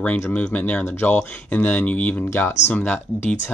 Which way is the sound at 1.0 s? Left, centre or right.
Left.